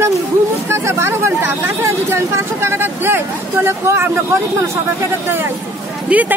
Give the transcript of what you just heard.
ঘুম কাছে 12 ঘন্টা কাছে যদি আমি 500 টাকাটা দেই তাহলে আমরা গরিব মানুষ সবাই পেটে দেয়। দিদি।